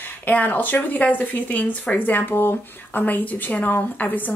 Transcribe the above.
And I'll share with you guys a few things. For example, on my YouTube channel, every single